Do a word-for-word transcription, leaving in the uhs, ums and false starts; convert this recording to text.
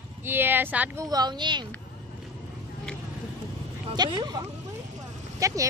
Về search Google nha. Trách, trách nhiệm.